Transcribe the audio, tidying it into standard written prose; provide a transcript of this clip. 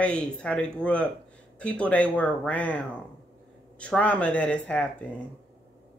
Raised, how they grew up, people they were around, trauma that has happened.